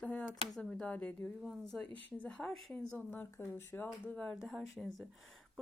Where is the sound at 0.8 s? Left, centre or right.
Left.